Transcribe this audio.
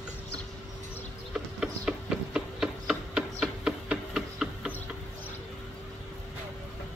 (no speech)